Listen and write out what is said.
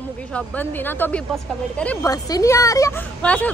की शॉप बंद थी ना, तो अभी बस का वेट करें, बस ही नहीं आ रही है। वैसे।